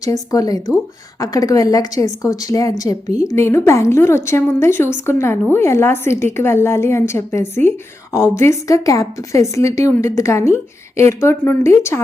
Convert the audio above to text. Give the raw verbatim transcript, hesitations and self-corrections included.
చేసుకోలేదు, అక్కడికి వెళ్ళాక చేసుకోవచ్చులే అని చెప్పి. నేను బెంగళూరు వచ్చే ముందే చూసుకున్నాను ఎలా సిటీకి వెళ్ళాలి అని చెప్పేసి. ఆబ్వియస్గా క్యాబ్ ఫెసిలిటీ ఉండిద్ది, కానీ ఎయిర్పోర్ట్ నుండి చాలా.